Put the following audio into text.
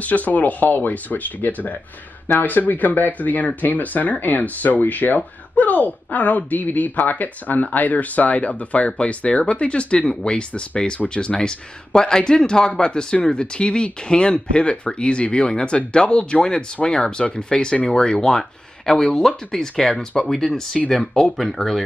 It's just a little hallway switch to get to that. Now, I said we'd come back to the entertainment center, and so we shall. Little, I don't know, DVD pockets on either side of the fireplace there, but they just didn't waste the space, which is nice. But I didn't talk about this sooner. The TV can pivot for easy viewing. That's a double jointed swing arm, so it can face anywhere you want. And we looked at these cabinets, but we didn't see them open earlier.